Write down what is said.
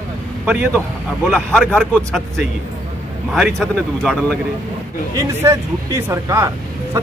पर ये तो बोला हर घर को छत चाहिए, हमारी छत ने तो उजाड़न लग रहे। इनसे झूठी सरकार।